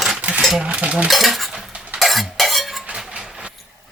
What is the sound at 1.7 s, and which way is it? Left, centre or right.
Cutlery, right.